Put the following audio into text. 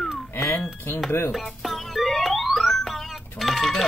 And King Boo. 22 go.